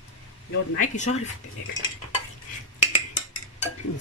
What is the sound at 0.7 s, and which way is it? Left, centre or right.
Speech, centre.